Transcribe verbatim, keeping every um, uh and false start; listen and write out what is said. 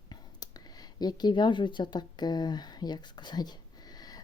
які в'яжуться так, е, як сказати,